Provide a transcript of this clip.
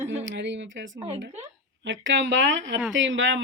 அதிகமாக பேச மாட்டேன். அக்காம்பா அத்தையும்பா.